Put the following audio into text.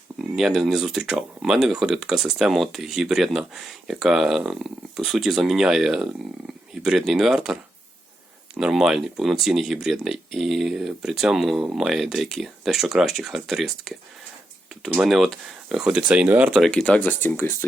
Я не зустрічав. У мене виходить така система от гібридна, яка по суті заміняє гібридний інвертор, нормальний, повноцінний гібридний, і при цьому має деякі дещо кращі характеристики. Тут у мене от виходить цей інвертор, який так за стінкою стоїть.